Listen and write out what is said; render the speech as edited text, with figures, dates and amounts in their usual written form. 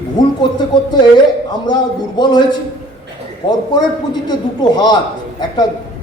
ভুল করতে করতে আমরা দুর্বল হয়েছি। কর্পোরেট পুঁজিতে দুটো হাত, একটা।